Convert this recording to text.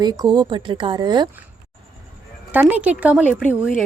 கோவப்பட்டிருக்காரு. தன்னை கேட்காமல் எப்படி உயிர்